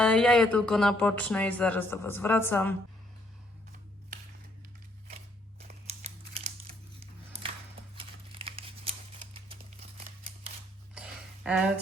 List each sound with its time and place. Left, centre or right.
0.0 s speech: centre
5.1 s scissors: centre
7.9 s crumpling: centre
10.9 s a sound: centre